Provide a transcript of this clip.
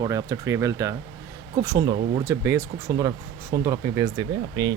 করে আপনার ট্রেভেলটা খুব সুন্দর। ওর যে বেস খুব সুন্দর সুন্দর আপনি বেস দেবে। আপনি।